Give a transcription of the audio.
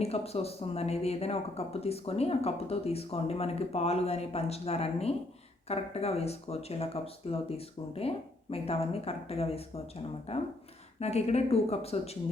ఎన్ని కప్స్ వస్తుంది అనేది ఏదైనా ఒక కప్పు తీసుకొని ఆ కప్పుతో తీసుకోండి. మనకి పాలు కానీ పంచదార అన్నీ కరెక్ట్గా వేసుకోవచ్చు. ఇలా కప్స్లో తీసుకుంటే మిగతావన్నీ కరెక్ట్గా వేసుకోవచ్చు అనమాట. నాకు ఇక్కడ 2 కప్స్ వచ్చింది.